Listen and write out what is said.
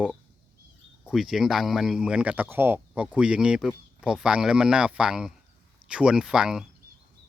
คุยเสียงดังมันเหมือนกับตะคอก พอคุยอย่างนี้ปุ๊บพอฟังแล้วมันน่าฟัง ชวนฟัง